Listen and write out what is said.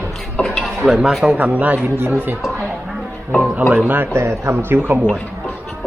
อร่อยมากต้องทำหน้ายิ้มยิ้มสิ อร่อยมาก อร่อยมากแต่ทำคิ้วขมวด